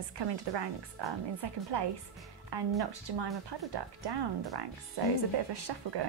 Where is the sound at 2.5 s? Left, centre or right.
Right.